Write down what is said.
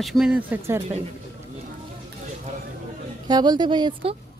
Pashmina set sir भाई, क्या बोलते भैया इसको?